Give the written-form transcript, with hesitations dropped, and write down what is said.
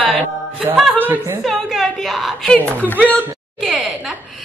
That looks so good, yeah. It's grilled chicken.